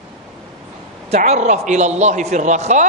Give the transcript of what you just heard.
ตะอัรรฟอิลัลลอฮิฟิรรคา